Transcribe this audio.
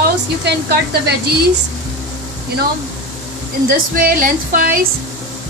House, you can cut the veggies, you know, in this way, lengthwise.